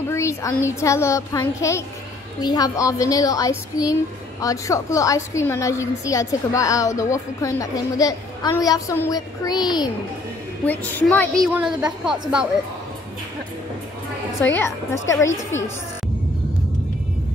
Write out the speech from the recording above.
Strawberries and Nutella pancake. We have our vanilla ice cream, our chocolate ice cream, and as you can see, I took a bite out of the waffle cone that came with it. And we have some whipped cream, which might be one of the best parts about it. So yeah, let's get ready to feast.